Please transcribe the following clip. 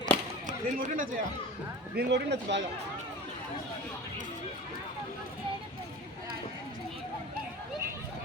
దీన్ని కొట్టిండొచ్చు, దీన్ని కొట్టిండొచ్చు బాగా.